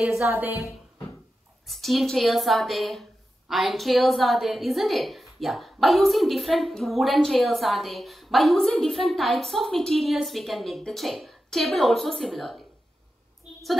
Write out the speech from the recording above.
Are there, steel chairs are there, iron chairs are there, isn't it? Yeah, by using different wooden chairs are there. By using different types of materials, we can make the chair. Table also similarly. So